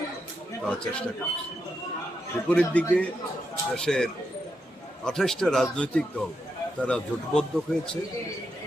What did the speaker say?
তারা চেষ্টা করছে। বিপরীত দিকে দেশের 28টা রাজনৈতিক দল তারা জোটবদ্ধ হয়েছে।